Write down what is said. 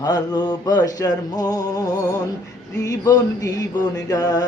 ভালোবাসার মন জীবন জীবন।